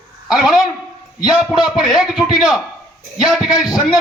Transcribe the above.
आणि म्हणून यापुढे आपण एकजुटीनं या ठिकाणी संघर्ष.